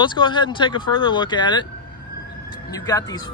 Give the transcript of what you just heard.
Let's go ahead and take a further look at it. You've got these